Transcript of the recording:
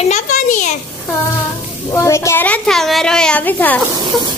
ठंडा पानी है। हाँ, मैं कह रहा था, मैं रोया भी था।